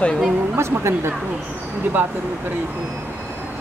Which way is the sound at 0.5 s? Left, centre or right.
Right.